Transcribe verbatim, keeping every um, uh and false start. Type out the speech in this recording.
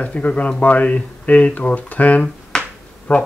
I think I'm gonna buy eight or ten.